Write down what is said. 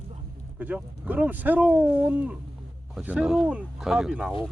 그죠? 그럼 새로운 탑이 나오고.